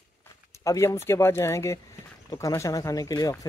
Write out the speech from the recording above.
अभी हम उसके बाद जाएंगे तो खाना शाना खाने के लिए।